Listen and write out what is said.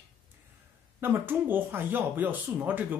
那么中国画要不要素描这个？